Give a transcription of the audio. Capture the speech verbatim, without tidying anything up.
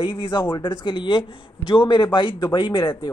Visa holders के लिए जो मेरे भाई दुबई में रहते हो।